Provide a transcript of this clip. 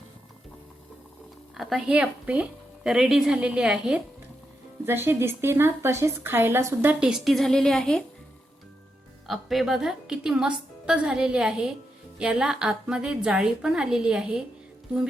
आता हे अप्पे रेडी झालेले आहेत. जसे दिसते ना तसेच खायला सुद्धा टेस्टी झालेले आहेत. अप्पे बघा किती मस्त झालेले आहे. याला आतमध्ये जाळी पण आलेली आहे. तुम्ही.